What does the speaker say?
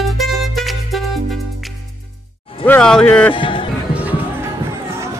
We're out here.